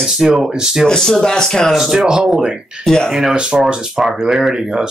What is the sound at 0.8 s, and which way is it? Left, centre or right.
Speech, centre.